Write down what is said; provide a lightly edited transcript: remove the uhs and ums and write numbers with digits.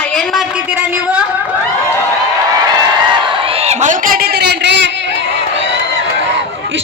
ಏನ್ ಮಾಡ್ತಿದ್ದೀರಾ ನೀವು? ಮಲ್ಕೊಂಡಿದ್ದೀರೇನ್ರಿ?